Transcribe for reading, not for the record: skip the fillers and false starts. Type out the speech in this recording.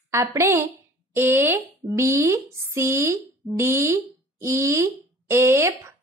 આપણે A, B, C, D, E, F.